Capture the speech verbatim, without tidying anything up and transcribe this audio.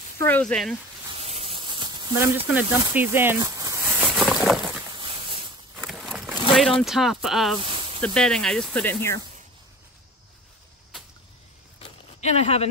frozen, but I'm just gonna dump these in right on top of the bedding I just put in here. And I have